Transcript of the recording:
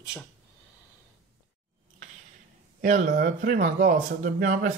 E allora, prima cosa dobbiamo